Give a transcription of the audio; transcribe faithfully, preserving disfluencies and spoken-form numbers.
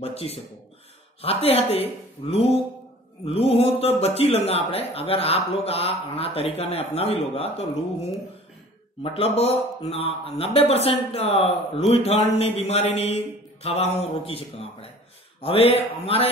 બચી શકો. હાથે હાથે લૂ લૂ હું તો બચી લંગા આપણે. અગર આપ લોગ આ આના તરીકાને અપનાવી લોગા તો લૂ હું મતલબ નબ્બે પર્સન્ટ લૂ ઠંડની બીમારીની થવા હું રોકી શકું આપણે. હવે અમારે.